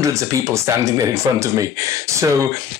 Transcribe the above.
Hundreds of people standing there in front of me. So.